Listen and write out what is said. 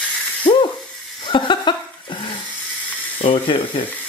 Okay, okay.